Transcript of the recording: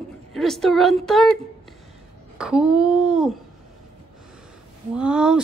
Restaurant tart. Cool. Wow.